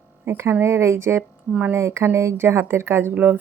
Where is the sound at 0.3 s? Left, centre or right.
Right.